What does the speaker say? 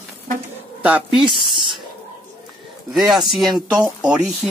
Tapiz de asiento original.